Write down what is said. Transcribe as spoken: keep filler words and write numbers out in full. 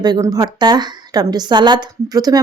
বেগুন ভর্তা, টমেটো সালাদ। প্রথমে।